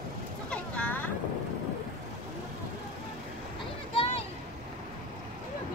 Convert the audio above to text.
Sakay ka? Ano na, day?